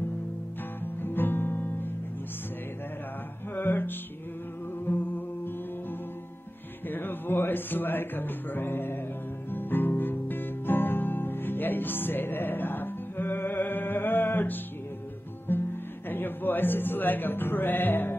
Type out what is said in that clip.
And you say that I hurt you in a voice like a prayer. Yeah, you say that I've hurt you, and your voice is like a prayer.